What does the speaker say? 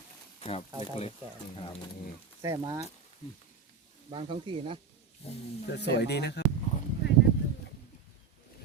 ครับเล็กๆครับ แส้ม้า บางท้องที่นะ แต่สวยดีนะครับ